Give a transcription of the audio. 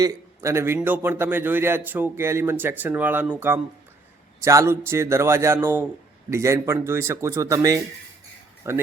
અને વિન્ડો પણ તમે જોઈ રહ્યા છો કે એલિમેન્ટ સેક્શનવાળાનું કામ ચાલુ જ છે. દરવાજાનો ડિઝાઇન પણ જોઈ શકો છો તમે. અને